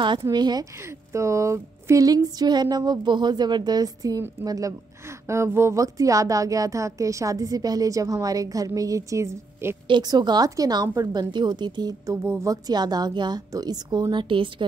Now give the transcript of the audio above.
हाथ में है। तो फीलिंग्स जो है ना वो बहुत ज़बरदस्त थी, मतलब वो वक्त याद आ गया था कि शादी से पहले जब हमारे घर में ये चीज़ एक सौगात के नाम पर बनती होती थी, तो वो वक्त याद आ गया। तो इसको ना टेस्ट।